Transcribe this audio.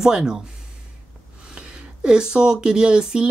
Bueno, eso quería decirles.